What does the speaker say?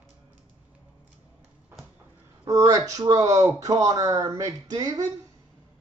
Retro Connor McDavid.